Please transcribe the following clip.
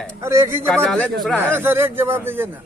अरे एक ही जवाब कार्यालय दूसरा है। सर, एक जवाब दीजिए ना।